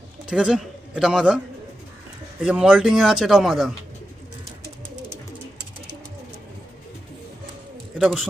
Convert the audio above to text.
ঠিক আছে, এটা মাদা। এই যে মল্টিংয়ে আছে, এটাও মাদা। এটা খুব।